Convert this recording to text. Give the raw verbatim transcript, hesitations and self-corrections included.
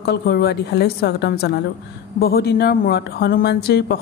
ঘৰুৱা দিহালৈ স্বাগতম জনালোঁ। বহুদিনৰ মূৰত হনুমানজীৰ।